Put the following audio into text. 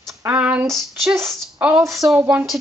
And just also wanted